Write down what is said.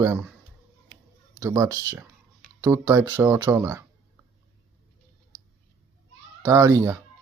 Zobaczcie. Tutaj przeoczone. Ta linia.